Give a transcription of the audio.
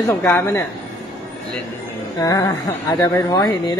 สงกรานต์ไหมเนี่ย เล่นนิดนึง อาจจะเป็นเพราะเหตุนี้